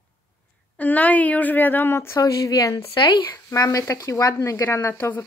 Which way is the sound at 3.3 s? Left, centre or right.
Left.